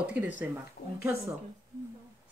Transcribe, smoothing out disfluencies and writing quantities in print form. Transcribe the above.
어떻게 됐어요? 막 엉켰어.